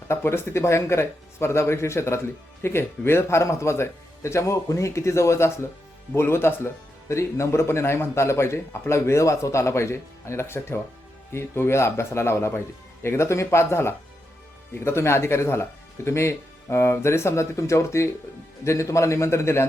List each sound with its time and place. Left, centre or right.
0.1 s a man's voice: left